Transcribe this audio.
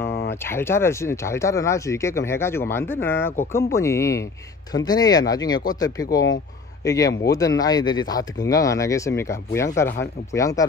잘 자라날 수 있게끔 해가지고 만들어 놔갖고 근본이 튼튼해야 나중에 꽃도 피고 이게 모든 아이들이 다 건강 안 하겠습니까? 부양딸.